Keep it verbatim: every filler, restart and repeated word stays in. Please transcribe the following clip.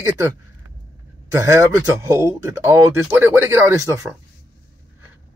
Get the to have and to hold and all this? Where they, where they get all this stuff from?